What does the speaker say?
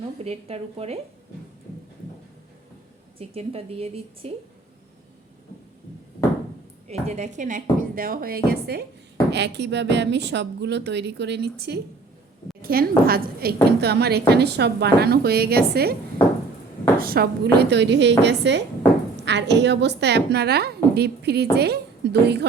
ব্রেডটার উপরে চিকেনটা দিয়ে দিচ্ছি। এই যে দেখেন, এক পিস দেওয়া হয়ে গেছে। একইভাবে আমি সবগুলো তৈরি করে নিচ্ছি। দেখেন এই কিন্তু আমার এখানে সব বানানো হয়ে গেছে, সবগুলোই তৈরি হয়ে গেছে। আর এই অবস্থায় আপনারা ডিপ ফ্রিজে 2 ঘন্টা।